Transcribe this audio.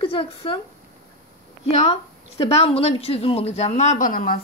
Çıkacaksın? Ya işte ben buna bir çözüm bulacağım. Ver bana maske.